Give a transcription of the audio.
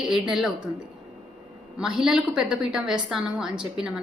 7 నెలలు అవుతుంది. మహిళలకు పెద్దపీఠం వేస్తాను అని చెప్పిన మన